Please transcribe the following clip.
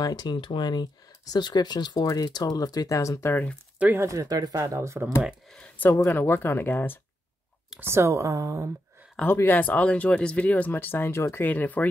1920, subscriptions 40, total of $3,335 for the month. So we're going to work on it, guys. So I hope you guys all enjoyed this video as much as I enjoyed creating it for you.